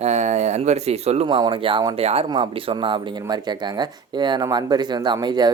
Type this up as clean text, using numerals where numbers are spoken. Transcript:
அன்பரசி சொல்லுமா, உனக்கு அவன்கிட்ட யாரும்மா அப்படி சொன்னா அப்படிங்கிற மாதிரி கேட்காங்க. நம்ம அன்பரசி வந்து அமைதியாகவே.